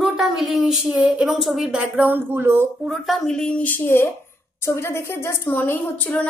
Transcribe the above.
পুরোটা মিলিয়ে মিশিয়ে এবং ছবির ব্যাকগ্রাউন্ড গুলো পুরোটা মিলিয়ে মিশিয়ে ছবিটা দেখে জাস্ট মনেই হচ্ছিল না।